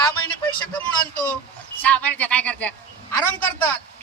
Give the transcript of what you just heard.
6 महिने पैसे कमवून आणतो. 6 महिने त्या काय करत्या? आराम करतात.